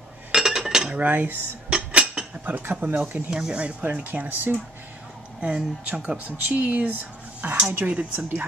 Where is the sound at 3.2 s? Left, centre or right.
Centre.